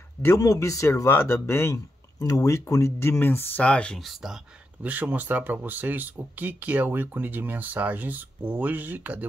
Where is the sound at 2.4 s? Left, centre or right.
Left.